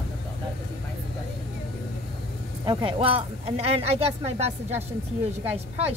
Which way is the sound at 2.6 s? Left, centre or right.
Centre.